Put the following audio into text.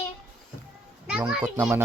Lungkot naman.